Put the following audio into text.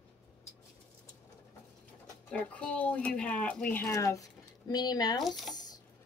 They're cool. We have Minnie Mouse.